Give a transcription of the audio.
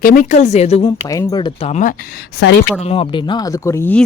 chemicals எதுவும் பயன்படுத்தாமல் சரி பண்ணணும் அப்படின்னா அதுக்கு ஒரு